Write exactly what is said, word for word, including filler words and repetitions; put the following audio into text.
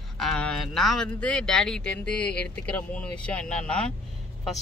நான் வந்து டேடிகிட்டேருந்து எடுத்துக்கிற மூணு விஷயம் என்னன்னா, ஃபஸ்ட்.